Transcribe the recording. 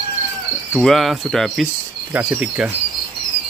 Dua sudah habis, dikasih 3.